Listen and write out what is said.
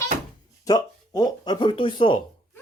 자, 알파벳 또 있어.